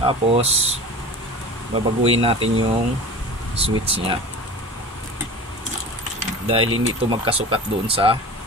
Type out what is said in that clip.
Tapos babaguhin natin yung switch niya dahil hindi ito magkasukat doon sa